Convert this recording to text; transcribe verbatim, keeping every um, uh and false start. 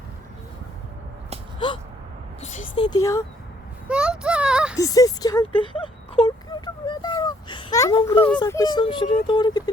Bu ses neydi ya? Ne oldu? Bir ses geldi. Korkuyorum ben. Hemen buradan uzaklaşalım, şuraya doğru gidelim.